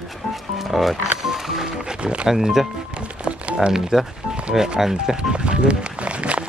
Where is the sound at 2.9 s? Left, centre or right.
Right.